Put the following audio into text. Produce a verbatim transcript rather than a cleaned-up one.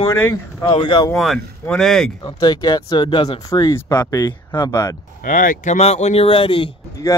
Morning. Oh, we got one. One egg. I'll take that so it doesn't freeze, puppy. Huh, bud? All right, come out when you're ready. You got